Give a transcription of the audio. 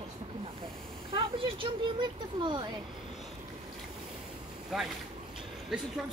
Can't we just jump in with the floaty? Right. Listen to what I'm